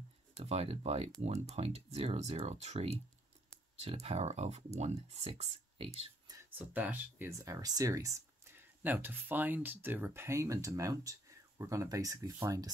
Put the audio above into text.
divided by 1.003 to the power of 168. So that is our series. Now to find the repayment amount, we're going to basically find the